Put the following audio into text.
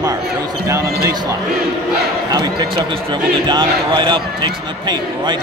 Throws it down on the baseline. Now he picks up his dribble to Dom at the right elbow. Takes in the paint. Right.